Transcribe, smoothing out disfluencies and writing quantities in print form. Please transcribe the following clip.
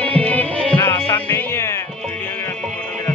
इतना आसान नहीं है वीडियोग्राफी फोटोग्राफी।